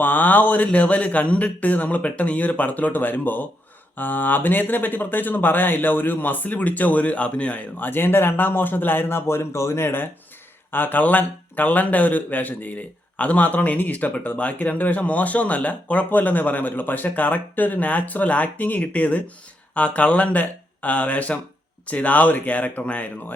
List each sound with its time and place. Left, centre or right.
0.0 s a man's voice: left